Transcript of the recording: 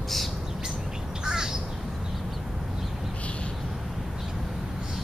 (no speech)